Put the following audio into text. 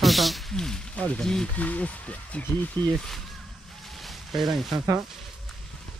33。あるじゃん。 GTS って。 GTS。スカイライン33。